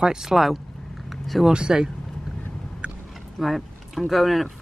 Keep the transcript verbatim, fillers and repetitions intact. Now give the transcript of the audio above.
Quite slow, so we'll see. Right, I'm going in at